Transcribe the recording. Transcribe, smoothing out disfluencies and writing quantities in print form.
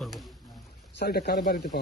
Sir, এটা কার বাড়িতে পাওয়া?